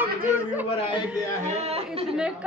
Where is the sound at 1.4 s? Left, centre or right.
Centre.